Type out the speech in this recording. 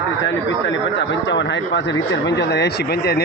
40, 45, 50, 55, 60, 65, 70, 75, 80, 85.